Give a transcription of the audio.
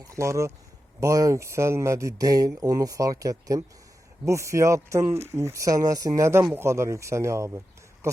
Bayağı yükselmedi değil, onu fark ettim. Bu fiyatın yükselmesi neden bu kadar yükseliyor abi?